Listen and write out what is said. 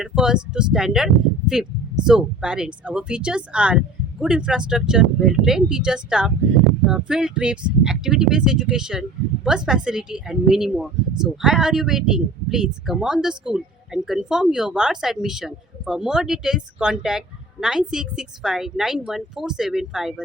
First to standard fifth. So parents, our features are good infrastructure, well-trained teacher staff, field trips, activity-based education, bus facility, and many more. So why are you waiting? Please come on the school and confirm your ward's admission. For more details, contact 9665914751.